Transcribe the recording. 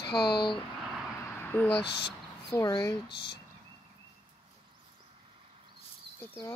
Tall, lush forage. But they're